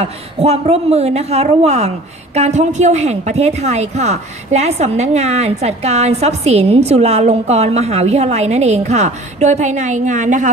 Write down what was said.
ความร่วมมือนะคะระหว่างการท่องเที่ยวแห่งประเทศไทยค่ะ และสำนักงานจัดการทรัพย์สินจุฬาลงกรณ์มหาวิทยาลัยนั่นเองค่ะ โดยภายในงานนะคะ